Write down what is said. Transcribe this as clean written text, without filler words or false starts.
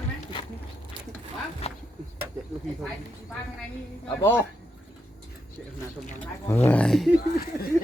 เฮ้ย